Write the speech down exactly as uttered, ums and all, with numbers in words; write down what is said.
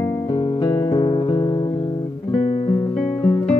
(no speech)